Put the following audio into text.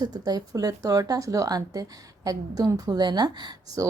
তো তাই ফুলের তোড়াটা আসলে আনতে একদম ভুলে না। সো।